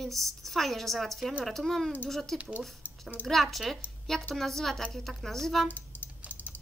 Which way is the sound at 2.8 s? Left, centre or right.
Left.